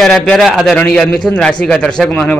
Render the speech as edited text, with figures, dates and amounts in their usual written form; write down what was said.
प्यारा प्यारा आदरणीय मिथुन राशिका दर्शक।